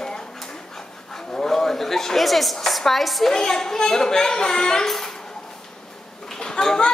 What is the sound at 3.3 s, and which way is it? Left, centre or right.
A woman's voice, centre.